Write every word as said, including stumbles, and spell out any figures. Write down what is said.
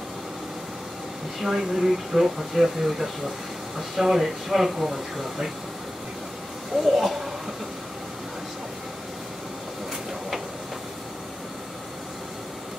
西舞鶴行きと待ち合わせをいたします。発車までしばらくお待ちください。おお。